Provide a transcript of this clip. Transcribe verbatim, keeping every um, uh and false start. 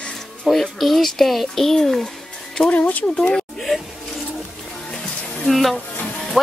What is that? Ew. Jordan, what you doing? No.